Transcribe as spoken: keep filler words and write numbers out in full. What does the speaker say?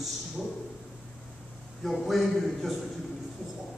死，要归于耶稣基督的复活。